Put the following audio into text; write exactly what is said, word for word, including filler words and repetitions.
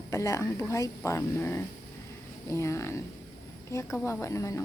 Pala ang buhay farmer. Ayan. Kaya kawawa naman ang